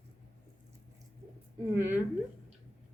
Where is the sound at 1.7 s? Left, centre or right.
Centre.